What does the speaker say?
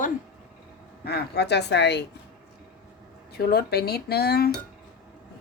ก็จะใส่ ชูรสไปนิดนึง